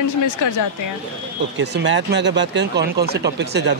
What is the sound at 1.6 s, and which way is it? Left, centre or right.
Speech, right.